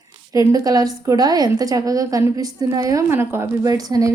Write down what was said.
రెండు కలర్స్ కూడా ఎంత చక్కగా కనిపిస్తున్నాయో మన కాఫీ బైట్స్ అనేవి.